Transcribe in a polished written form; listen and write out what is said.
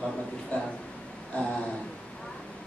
มาติดตาม